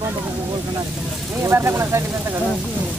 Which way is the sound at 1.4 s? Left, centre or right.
Right.